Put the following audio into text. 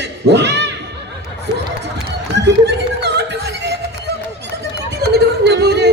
നാട്ടുകാര് കേൾക്കത്തില്ലയോ? ഇതൊക്കെ വീട്ടിൽ വന്നിട്ട് പറഞ്ഞാ പോരെ?